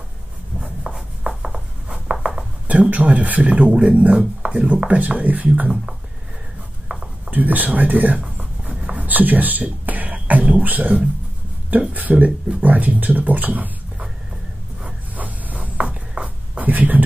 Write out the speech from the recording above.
Don't try to fill it all in though. It'll look better if you can do this idea. Suggest it. And also, don't fill it right into the bottom. If you can.